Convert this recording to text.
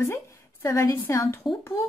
Ça va laisser un trou pour